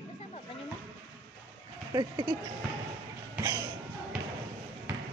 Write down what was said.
Kasama ba niyo?